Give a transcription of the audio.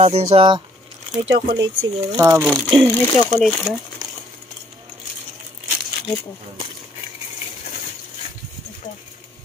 Natin sa May chocolate siguro. Sabog. May chocolate ba? Ito. Ito.